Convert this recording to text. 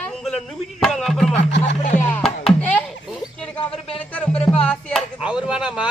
உங்களை நுமிக்கிட்டு அப்புறமா. அப்படியா? ஏய், எனக்கு அவர் மேல தான் ரொம்ப ரொம்ப ஆசையா இருக்குது. அவர் வேணாமா?